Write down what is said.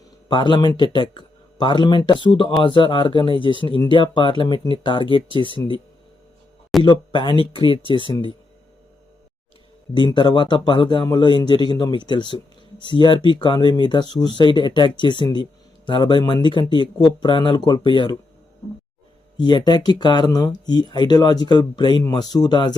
Parliament attack. Parliament Masood Azhar organisation India పార్లమెంట్ని target చేసింది. లో panic create చేసింది. దీని తర్వాత పహల్గామ్లో ఏం జరిగిందో మీకు తెలుసు. సిఆర్పి కాన్వే మీద సూసైడ్ అటాక్ చేసింది. 40 మంది కంటే ఎక్కువ ప్రాణాలు కోల్పోయారు. ఈ అటాక్కి కారణం ఈ ఐడియాలజికల్ బ్రెయిన్ మసూద్ అజర్.